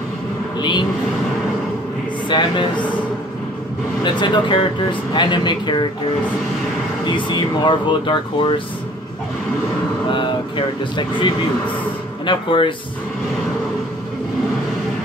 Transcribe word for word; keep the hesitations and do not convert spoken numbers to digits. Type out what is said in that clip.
Link, Samus, Nintendo characters, anime characters, D C, Marvel, Dark Horse uh, characters like tributes, and of course,